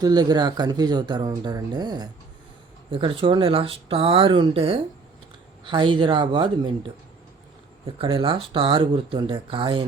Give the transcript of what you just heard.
దగ్గర కన్ఫ్యూజ్ అవుతారు ఉంటారండి. ఇక్కడ చూడండి, ఇలా స్టార్ ఉంటే హైదరాబాద్ మింట్. ఇక్కడ ఇలా స్టార్ గుర్తుంటే కాయిన్.